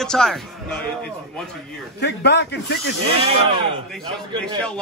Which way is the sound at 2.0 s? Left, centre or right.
Left.